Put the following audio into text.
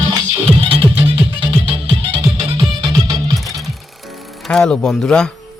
Hello বন্ধুরা।